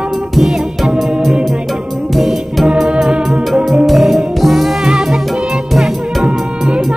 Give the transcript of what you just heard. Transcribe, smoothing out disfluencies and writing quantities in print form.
គៀងគិតហើយគិតពីក្រោយ បើពិតជាស្ម័គ្រខ្ញុំ។